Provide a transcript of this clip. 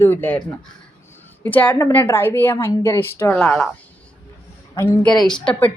ഇല്ലായിരുന്നു. ഈ ചേട്ടന് പിന്നെ ഡ്രൈവ് ചെയ്യാൻ ഭയങ്കര ഇഷ്ടമുള്ള ആളാണ്. ഭയങ്കര ഇഷ്ടപ്പെട്ട്.